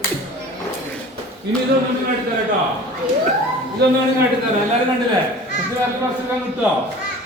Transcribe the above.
ഇനി ഇതൊന്നും കാട്ടിത്തരാം കേട്ടോ. ഇതൊന്നും കാട്ടിത്തരാം. എല്ലാരും കണ്ടില്ലേ? ഇത് വേറെ പറിച്ചെടുക്കാൻ കിട്ടുമോ?